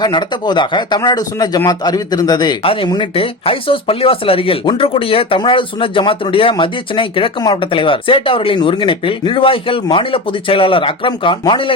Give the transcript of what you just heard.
நடத்தப்போவதாக தமிழ்நாடு சுன்னத் ஜமாத் அறிவித்திருந்தது. அதனை முன்னிட்டு ஹைசோஸ் பள்ளிவாசல் அருகில் ஒன்று கூடிய தமிழ்நாடு சுன்னத் ஜமாத்தினுடைய மத்திய சென்னை கிழக்கு மாவட்ட தலைவர் சேட் அவர்களின் ஒருங்கிணைப்பில் நிர்வாகிகள் மாநில பொதுச் செயலாளர் அக்ரம் கான், மாநில